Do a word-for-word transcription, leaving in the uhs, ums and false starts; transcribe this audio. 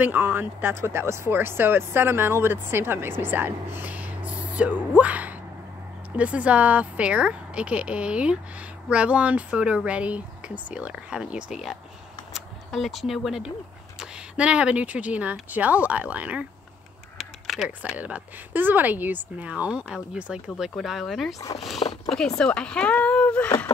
On, that's what that was for. So it's sentimental, but at the same time it makes me sad. So this is a Fair, A K A Revlon Photo Ready Concealer. Haven't used it yet. I'll let you know when I do. Then I have a Neutrogena gel eyeliner. Very excited about this. Is what I use now. I use like liquid eyeliners. Okay, so I have